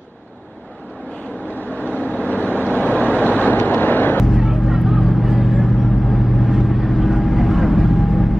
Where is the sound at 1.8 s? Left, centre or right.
Left.